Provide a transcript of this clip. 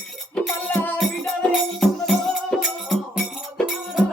మళ్ళా బిడ్డలు.